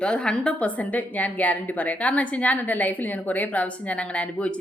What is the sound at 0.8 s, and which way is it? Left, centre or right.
A woman's voice, left.